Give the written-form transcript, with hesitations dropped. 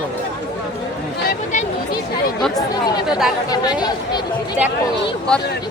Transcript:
তো দান করবে। দেখো কত।